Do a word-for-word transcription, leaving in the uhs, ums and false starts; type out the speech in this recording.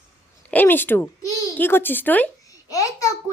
এই মিষ্টু, কি করছিস তুই? এই তো।